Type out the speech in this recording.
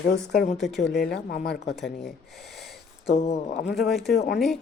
রোজকার মতো চলে এলাম আমার কথা নিয়ে। তো আমাদের বাড়িতে অনেক।